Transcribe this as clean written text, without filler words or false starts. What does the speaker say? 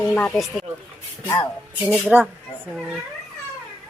Matesting. Si Negro. So,